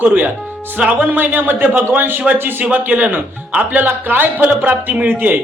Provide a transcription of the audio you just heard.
करूयात. श्रावण महिन्यामध्ये भगवान शिवाची सेवा केल्यानं आपल्याला काय फलप्राप्ती मिळते?